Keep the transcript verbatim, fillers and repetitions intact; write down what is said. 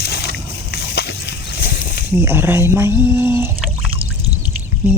มีอะไรไหม มี